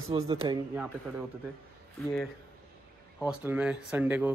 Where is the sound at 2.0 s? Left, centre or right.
Centre.